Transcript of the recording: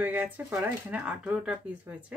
হয়ে গেছে করা, এখানে 18টা পিস হয়েছে।